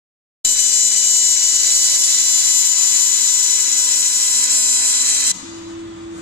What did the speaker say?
(no speech)